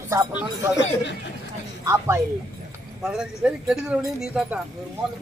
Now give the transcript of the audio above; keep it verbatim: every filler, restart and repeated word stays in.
சாப்பிடணும்னு சொல்றேன். ஆப்பா இல்லை. பதினஞ்சு பேர் கெடுக்கிறவனே நீ தான்டா. ஒரு மோந்து.